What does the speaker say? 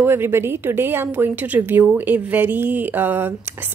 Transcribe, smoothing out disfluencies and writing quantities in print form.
Hello everybody, today I'm going to review a very